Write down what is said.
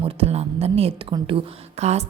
మూర్తులను అందరినీ ఎత్తుకుంటూ కాస్త.